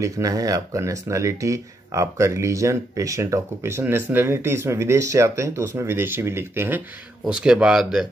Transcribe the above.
लिखना है, आपका नेशनलिटी, आपका religion, patient occupation. Nationality इसमें विदेश से आते हैं तो उसमें विदेशी भी लिखते हैं। उसके बाद।